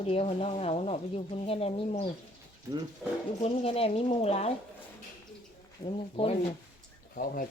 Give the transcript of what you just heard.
เดียวหัวน้องเหงาเนาะไปอยู่พุ่นแค่แน่มีหมู่ อยู่พุ่นแค่แน่มีหมู่หลาย มีหมู่คน เขาให้